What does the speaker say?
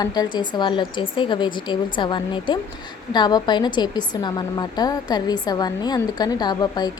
వంటలు చేసే వాళ్ళు వచ్చేస్తే ఇక వెజిటేబుల్స్ అవన్నీ అయితే డాబా పైన చేపిస్తున్నాం అనమాట, కర్రీస్ అవన్నీ. అందుకని డాబా పైకి.